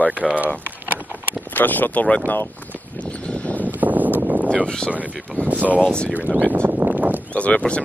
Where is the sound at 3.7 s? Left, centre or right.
Right.